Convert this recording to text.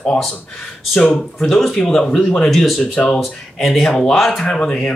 Awesome. So for those people that really want to do this themselves and they have a lot of time on their hands,